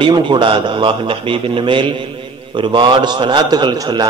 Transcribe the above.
കൂടാതെ അള്ളാഹുവിന്റെ ഹബീബിന് മേൽ ഒരുപാട് സ്വലാത്തുകൾ ചൊല്ലാൻ.